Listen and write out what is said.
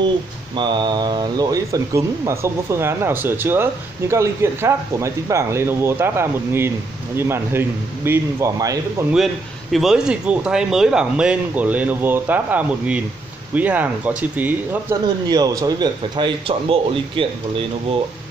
Mà lỗi phần cứng mà không có phương án nào sửa chữa, nhưng các linh kiện khác của máy tính bảng Lenovo Tab A1000 như màn hình, pin, vỏ máy vẫn còn nguyên. Thì với dịch vụ thay mới bảng main của Lenovo Tab A1000, quý hàng có chi phí hấp dẫn hơn nhiều so với việc phải thay trọn bộ linh kiện của Lenovo.